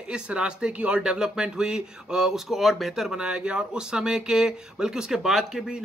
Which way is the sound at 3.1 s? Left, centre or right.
Centre.